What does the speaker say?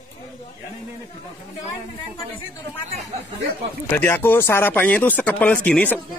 Jadi aku sarapannya itu sekepel segini.